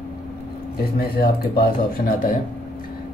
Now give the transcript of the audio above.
इसमें से आपके पास ऑप्शन आता है।